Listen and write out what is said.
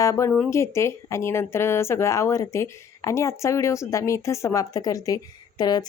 बनवून घेते आणि नंतर सगळं आवरते आणि आजचा व्हिडिओसुद्धा मी इथं समाप्त करते. तर.